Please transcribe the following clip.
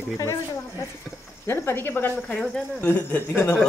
खड़े हो जाओ वहाँ पर। जाना परी के बगल में खड़े हो जाना।